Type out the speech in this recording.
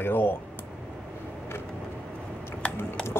けど。